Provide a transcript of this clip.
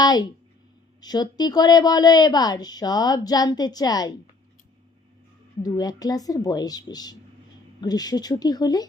সত্যি করে বলো এবার, সব জানতে চাই। দু এক ক্লাসের বয়স বেশি। গ্রীষ্ম ছুটি হলে।